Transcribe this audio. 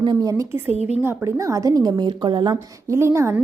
பௌர்ணமி அன்னைக்கு செய்வீங்க அப்படின்னா அதை நீங்கள் மேற்கொள்ளலாம். இல்லைன்னா.